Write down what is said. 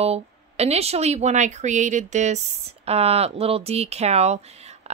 Initially when I created this little decal,